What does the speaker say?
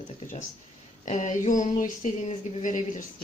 Takacağız. Yoğunluğu istediğiniz gibi verebilirsiniz.